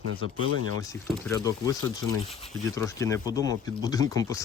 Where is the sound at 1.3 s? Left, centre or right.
Centre.